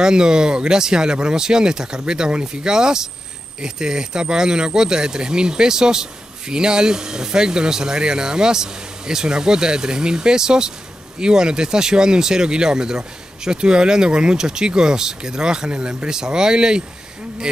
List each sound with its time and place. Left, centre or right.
0.0 s speech: centre